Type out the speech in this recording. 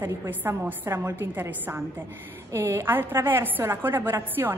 Di questa mostra molto interessante. E attraverso la collaborazione